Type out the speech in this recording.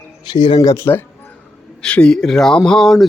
ஸ்ரீரங்கத்தில் ஸ்ரீ ராமானுஜ.